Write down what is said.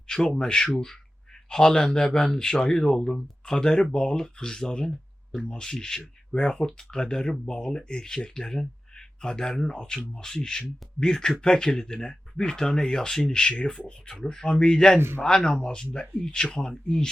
Çok meşhur. Halen de ben şahit oldum. Kaderi bağlı kızların açılması için veyahut kaderi bağlı erkeklerin kaderinin açılması için bir küpe kilidine bir tane Yasin-i Şerif okutulur. Camiden cuma namazında ilk çıkan insan.